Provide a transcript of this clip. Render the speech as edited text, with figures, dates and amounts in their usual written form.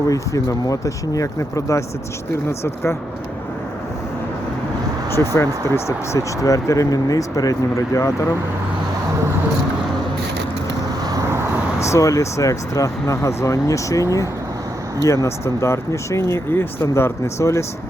Хіномото ще ніяк не продасться, це 14-ка. Шифенг 354 ремінний з переднім радіатором. Соліс Екстра на газонній шині, є на стандартній шині і стандартний Соліс.